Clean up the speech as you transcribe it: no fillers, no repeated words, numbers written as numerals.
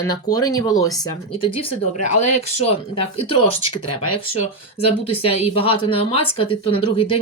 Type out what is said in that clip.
На корені волосся. І тоді все добре. Але якщо так, і трошечки треба, якщо забутися і багато намацькати, то на другий день.